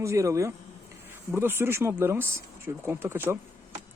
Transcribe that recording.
Yer alıyor. Burada sürüş modlarımız. Şöyle bir kontak açalım.